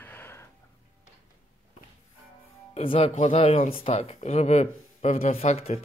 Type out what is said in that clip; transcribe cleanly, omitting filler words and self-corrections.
Zakładając tak, żeby pewne fakty.